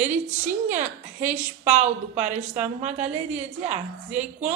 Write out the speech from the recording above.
Ele tinha respaldo para estar numa galeria de artes. E aí,